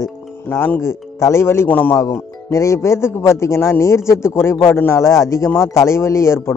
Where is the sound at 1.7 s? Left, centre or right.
Left.